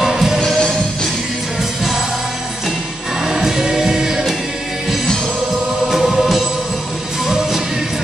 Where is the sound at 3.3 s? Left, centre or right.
Centre.